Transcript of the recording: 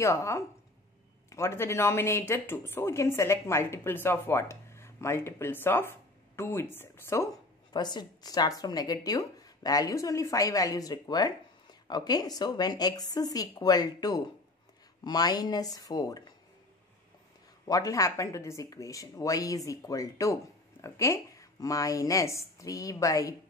Here, what is the denominator? 2. So we can select multiples of what? Multiples of 2 itself. So first it starts from negative values, only 5 values required. Okay, so when x is equal to minus 4, what will happen to this equation? Y is equal to, okay, minus 3 by